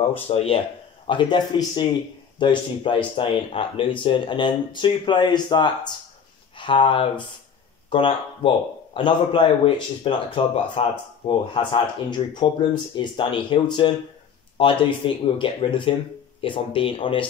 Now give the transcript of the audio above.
So yeah, I could definitely see those two players staying at Luton. And then two players that have gone out, well, another player which has been at the club but has had injury problems is Danny Hylton. I do think we'll get rid of him, if I'm being honest.